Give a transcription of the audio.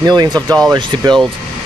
Millions of dollars to build.